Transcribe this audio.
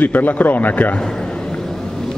Per la cronaca.